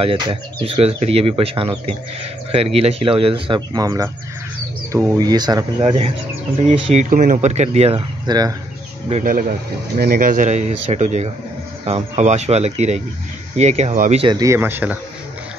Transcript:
जाता है, जिसकी वजह से फिर ये भी परेशान होते हैं। खैर गीला शीला हो जाता है सब मामला, तो ये सारा फैला जाए। मतलब ये शीट को मैंने ऊपर कर दिया था, ज़रा डंडा लगा के, मैंने कहा ज़रा ये सेट हो जाएगा काम, हवा शवा लगती रहेगी। ये है कि हवा भी चल रही है माशाल्लाह।